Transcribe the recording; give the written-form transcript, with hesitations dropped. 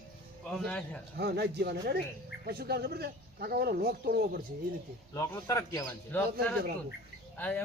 હા, નાચ જીવાના. રેડી? પછી શું કામ ખબર છે કાકા, ઓનો લોક તોડવો પડશે એ રીતે. લોકનું તરત કહેવાનું છે. લોક તરત. આ.